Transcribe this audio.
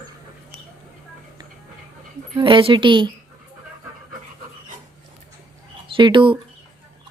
ए Sweety, Sweetu.